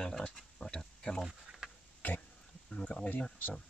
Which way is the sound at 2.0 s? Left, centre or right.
Left.